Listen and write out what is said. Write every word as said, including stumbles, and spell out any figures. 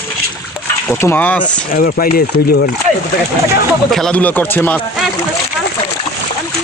কত মাছ! এবার পাইলে থইলে। খেলাধুলা করছে মাছ।